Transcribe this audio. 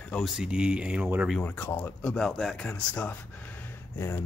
OCD, anal, whatever you want to call it, about that kind of stuff. And